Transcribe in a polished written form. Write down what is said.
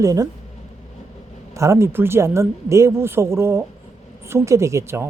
원래는 바람이 불지 않는 내부 속으로 숨게 되겠죠.